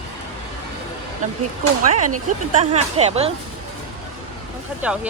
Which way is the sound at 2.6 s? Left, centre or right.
Right.